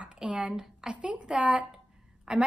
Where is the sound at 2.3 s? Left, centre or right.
Centre.